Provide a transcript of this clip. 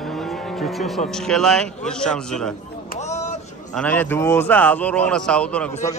Чучушо чихелай, гиршам зура. Ана ина 12 000 ровно савдо гусол.